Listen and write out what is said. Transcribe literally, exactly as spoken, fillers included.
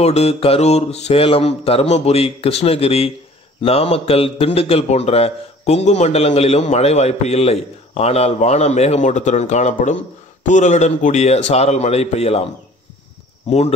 ஈரோடு, கரூர், சேலம், தருமபுரி, கிருஷ்ணகிரி, நாமக்கல், திண்டுக்கல் போன்ற கொங்கு மண்டலங்களிலும் மழை வாய்ப்பு இல்லை. ஆனால் வானம் மேகமூட்டத்துடன் காணப்படும். தூறலுடன் கூடிய சாரல் மழை பெய்யலாம். மூன்று.